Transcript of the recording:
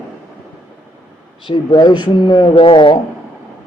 সেই বয়শূন্য র।